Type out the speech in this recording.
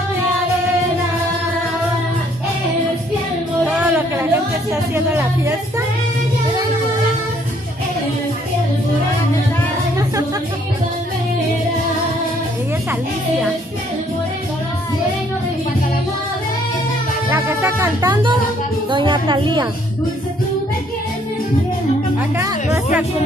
Todo lo que la gente está haciendo en la fiesta. Ella es Alicia. La que está cantando, Doña Talía. Acá nuestra